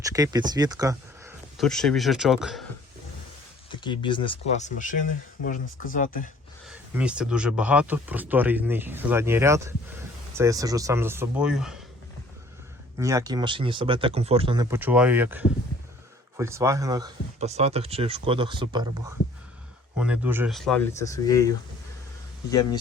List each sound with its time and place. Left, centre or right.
0.0 s speech: centre
1.6 s speech: centre
3.7 s speech: centre
6.7 s speech: centre
13.0 s speech: centre
20.0 s speech: centre